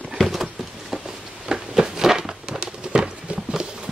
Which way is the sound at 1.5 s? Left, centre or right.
Centre.